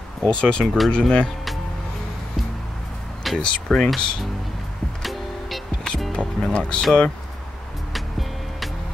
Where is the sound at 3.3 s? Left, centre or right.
Centre.